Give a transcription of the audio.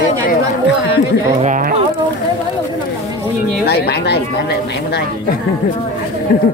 Con gái. Đây bạn đây, bạn đây, bạn bên đây.